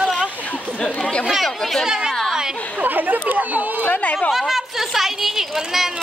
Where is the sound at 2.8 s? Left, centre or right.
Right.